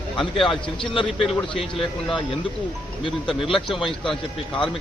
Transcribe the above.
అందుకే ఆ చిన్న చిన్న రిపేర్లు కూడా చేయించలేకుండా ఎందుకు మీరు ఇంత నిర్లక్ష్యం వహిస్తారని చెప్పి కార్మిక.